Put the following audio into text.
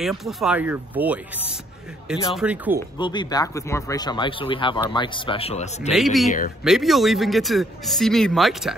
Amplify your voice. It's pretty cool. We'll be back with more information on mics when we have our mic specialist, David, here. Maybe you'll even get to see me mic test.